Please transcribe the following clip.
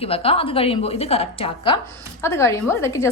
വെക്കാം. അത് കഴിയുമ്പോൾ ഇത് കറക്റ്റ് ആക്കാം. അത് കഴിയുമ്പോൾ ഇതൊക്കെ.